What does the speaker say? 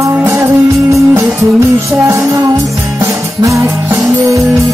La rue des tenues charmantes, maquillée.